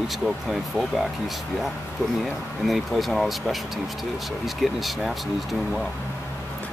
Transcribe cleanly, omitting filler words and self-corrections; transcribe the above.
Weeks ago playing fullback, he's, yeah, put me in. And then he plays on all the special teams too. So he's getting his snaps and he's doing well.